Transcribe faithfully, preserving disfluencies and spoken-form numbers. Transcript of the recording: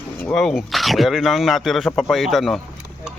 Wow, meron lang natira sa papaitan, no.